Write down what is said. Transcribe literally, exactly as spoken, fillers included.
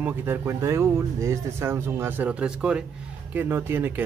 Cómo quitar cuenta de Google de este Samsung A cero tres Core que no tiene que.